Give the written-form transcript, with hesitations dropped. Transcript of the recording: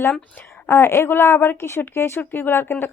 আর এগুলো আবার কি শুটকি, এই শুটকিগুলো কিন্তু।